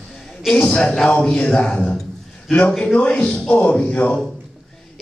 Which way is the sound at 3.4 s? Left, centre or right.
Left.